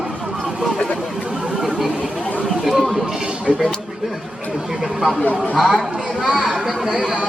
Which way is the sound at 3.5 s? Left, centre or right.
Right.